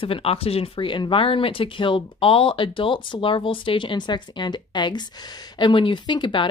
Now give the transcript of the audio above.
Of an oxygen-free environment to kill all adults, larval stage insects, and eggs. And when you think about